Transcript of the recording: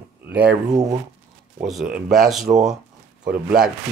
Larry Hoover was an ambassador for the black people.